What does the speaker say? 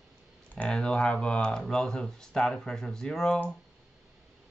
And they'll have a relative static pressure of 0.